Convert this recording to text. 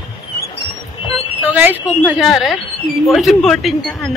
तो गाइस खूब मजा आ रहा है बोटिंग का।